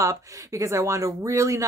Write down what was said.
Up because I wanted to really